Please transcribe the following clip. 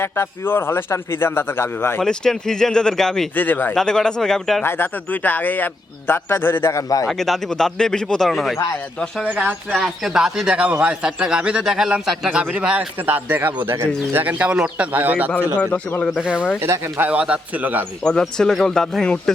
একটা pure Holstein Friesian দাঁতের গাভী ভাই। হলস্টেইন ফ্রিজিয়ান যাদের গাভী। জি জি ভাই। দাঁতে কয়টা আছে ভাই গাভীটার? ভাই দাঁতের দুইটা, আগে দাঁতটা ধরে দেখান ভাই। আগে দাঁত নিয়ে বেশি প্রতারণা হয়। ভাই দর্শকের কাছে আজকে দাঁতই দেখাবো ভাই, চারটা গাভীতে দেখালাম, চারটা গাভীরই ভাই আজকে দাঁত দেখাবো। দেখেন দেখেন কেবল ওটটা ভাই, দাঁত ছিল। দর্শক ভালো করে দেখায় ভাই। এ দেখেন ভাই, ও দাঁত ছিল গাভী। ও দাঁত ছিল, কেবল দাঁত ভেঙে উঠতে।